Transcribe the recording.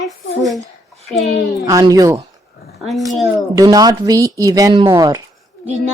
Full shame on you. On you. Do not we even more. Do.